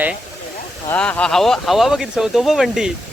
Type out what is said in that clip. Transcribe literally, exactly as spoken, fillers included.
हा हा हवा हवा बघ किती तो बघ बंटी.